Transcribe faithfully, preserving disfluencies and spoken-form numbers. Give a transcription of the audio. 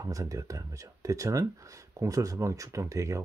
방산되었다는 거죠. 대처는 공설소방이 출동 대기하고.